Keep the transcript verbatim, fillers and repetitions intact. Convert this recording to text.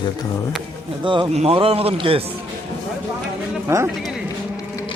যেতে হবে। এ তো মগরার মতন কেস। হ্যাঁ।